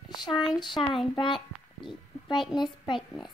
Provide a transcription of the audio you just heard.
Shine, shine, brightness, brightness.